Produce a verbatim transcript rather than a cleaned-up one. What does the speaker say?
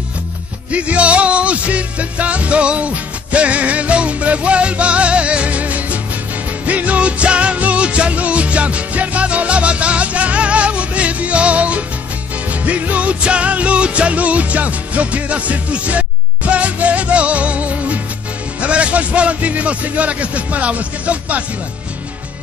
Y Dios intentando que el hombre vuelva a él. Y lucha, lucha, lucha, mi hermano, la batalla de Dios. Y lucha, lucha, lucha, no quieras ser tú siempre perdedor. A veure, quants volen dir-li al Senyor aquestes paraules, que són fàcils.